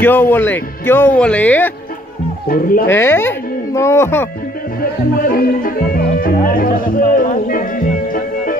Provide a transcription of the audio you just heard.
¿Qué óvole? ¿Qué óvole, eh? ¿Eh? No.